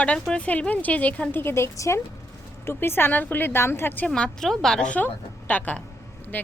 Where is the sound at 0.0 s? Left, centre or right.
Centre.